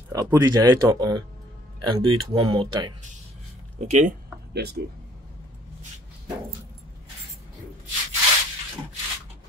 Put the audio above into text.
I'll put the generator on and do it one more time. Okay, let's go.